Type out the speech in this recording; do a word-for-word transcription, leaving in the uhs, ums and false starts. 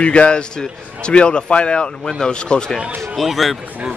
You guys to, to be able to fight out and win those close games. Well, we're very, we're